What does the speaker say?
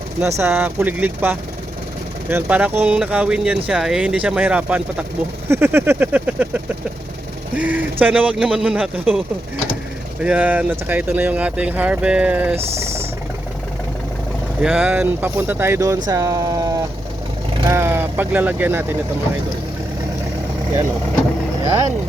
Nasa kuliglig pa. Ayan, para kung nakawin yan siya, eh hindi siya mahirapan patakbo. Sana wag naman manakaw. Ayan, at saka ito na yung ating harvest. Ayan, papunta tayo doon sa paglalagyan natin ito, mga idol. Ayan o. Ayan.